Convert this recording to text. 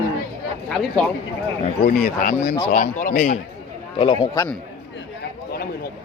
32 คู่นี้32,000นี่ ตัวละ6,000 ตัวละ16,000